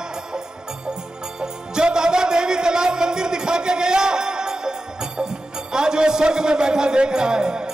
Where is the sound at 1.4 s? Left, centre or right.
Centre.